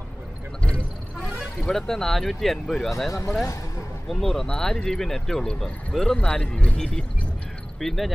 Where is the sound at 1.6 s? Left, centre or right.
Centre.